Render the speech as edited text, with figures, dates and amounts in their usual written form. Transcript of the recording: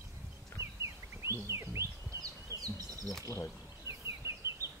Я аккуратнее.